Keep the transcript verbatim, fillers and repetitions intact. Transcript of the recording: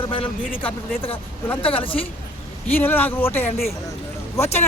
మహిళలు, బీడీ కార్మికులు, నేతగా వీళ్ళంతా కలిసి ఈ నెల నాకు ఓటేయండి, వచ్చే.